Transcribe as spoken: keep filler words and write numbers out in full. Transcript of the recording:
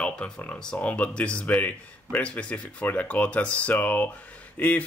Open phone and so on, but this is very, very specific for Dakota. So if